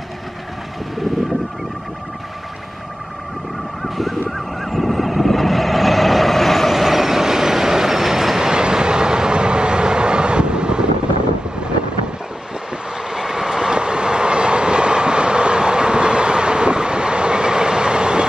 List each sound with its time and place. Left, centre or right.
3.8 s fowl: centre
4.6 s vehicle: centre; by 10.9 s right
13.1 s train: centre